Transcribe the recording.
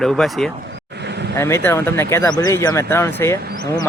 ઊભા છીએ. અને મિત્રો, હું તમને કહેતા ભૂલી ગયો, અમે ત્રણ છીએ, હું.